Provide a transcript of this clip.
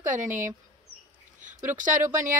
करणे. वृक्षारोपण या.